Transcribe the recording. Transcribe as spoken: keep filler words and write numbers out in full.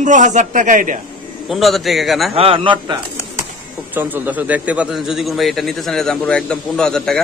পনেরো হাজার টাকা এটা। পনেরো হাজার টাকা না? হ্যাঁ, নটটা খুব চঞ্চল। দর্শক দেখতে পাচ্ছেন, যদি কোনো ভাই এটা নিতে চান, এটা দাম পড়বে একদম পনেরো হাজার টাকা।